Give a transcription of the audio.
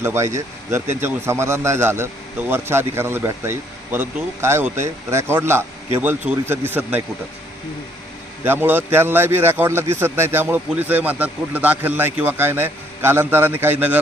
पाहिजे. जर त्यांच्याकडून समाधान नाही झालं तर वरच्या अधिकाऱ्याला भेटता येईल. परंतु काय होतंय, रेकॉर्डला केबल चोरीचं दिसत नाही कुठंच, त्यामुळं त्यांना बी रेकॉर्डला दिसत नाही. त्यामुळं पोलीसही म्हणतात कुठलं दाखल नाही किंवा काय नाही. कालांतराने काही नगर.